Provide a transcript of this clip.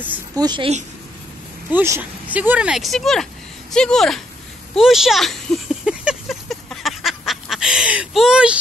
Puxa aí. Puxa. Segura, Mac. Segura. Segura. Puxa. Puxa.